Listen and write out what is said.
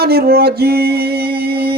الرجيم.